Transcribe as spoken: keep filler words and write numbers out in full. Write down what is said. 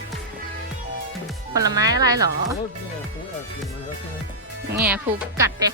ผลไม้อะไรเหรอ โอ้ยเนี่ยปูแอบกินมันแล้วใช่ไหม เนี่ยภูกัดไป